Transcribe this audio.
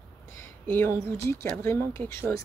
Et on vous dit qu'il y a vraiment quelque chose.